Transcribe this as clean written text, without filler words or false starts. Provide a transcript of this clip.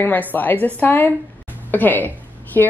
My slides this time. Okay, here.